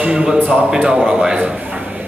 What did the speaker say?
Zartbitter oder Weise.